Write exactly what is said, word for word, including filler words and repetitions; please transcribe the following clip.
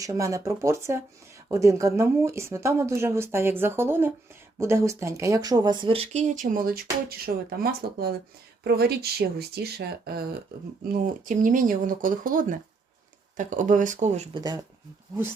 Що в мене пропорція один к одному, і сметана дуже густа, як захолоне, буде густенька. Якщо у вас вершки чи молочко, чи що ви там масло клали, проваріть ще густіше. Ну, тим не менше, воно коли холодне, так обов'язково ж буде густе.